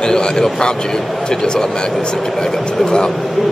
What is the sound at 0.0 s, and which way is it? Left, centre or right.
Speech, left.